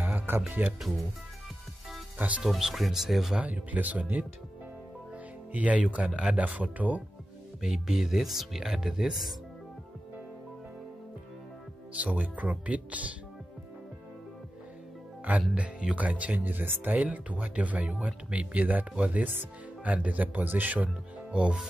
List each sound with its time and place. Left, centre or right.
0.0 s music: right
0.5 s speech: right
2.4 s speech: centre
3.3 s speech: right
5.5 s speech: right
7.6 s speech: centre
11.9 s speech: right
15.5 s speech: centre